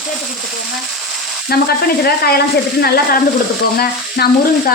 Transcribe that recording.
சேர்த்து கொடுத்துக்கோங்க. நம்ம கட் பண்ணி வச்சிருக்க காயெல்லாம் சேர்த்துட்டு நல்லா கலந்து கொடுத்துக்கோங்க. நான் முருங்கைக்காய்,